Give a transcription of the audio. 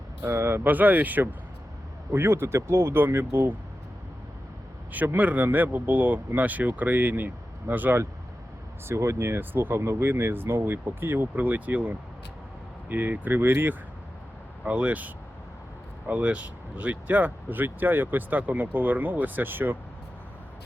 Бажаю, щоб уют і тепло в домі був, щоб мирне небо було в нашій Україні. На жаль, сьогодні слухав новини, знову і по Києву прилетіло, і Кривий Ріг. Але ж життя якось так воно повернулося, що.